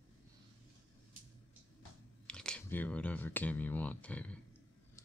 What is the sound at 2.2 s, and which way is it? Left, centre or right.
Speech, centre.